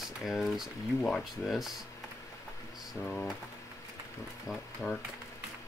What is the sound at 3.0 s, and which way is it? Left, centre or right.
Speech, centre.